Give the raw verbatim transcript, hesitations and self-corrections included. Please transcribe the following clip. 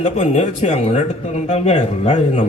എന്റെ പൊന്നു വെച്ച് അങ്ങനെ എടുത്തുകൊണ്ട് വൈറലായി.